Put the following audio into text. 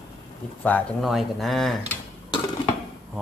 ปิดฝาจังหน่อยกันนะ ห